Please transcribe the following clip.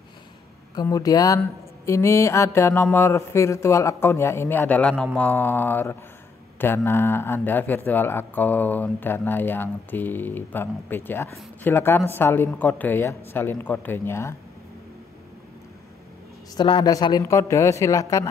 Kemudian ini ada nomor virtual account ya. Ini adalah nomor dana Anda, virtual account dana yang di Bank BCA. Silakan salin kode ya, salin kodenya. Setelah Anda salin kode, silahkan.